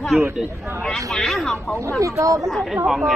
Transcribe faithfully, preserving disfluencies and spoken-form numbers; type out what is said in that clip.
Chưa chị. Dạ, nhả hòn phụ đi cô, bánh cái hòn.